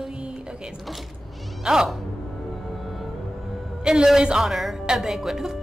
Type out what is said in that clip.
Okay, so this... Oh. In Lily's honor, a banquet. Who the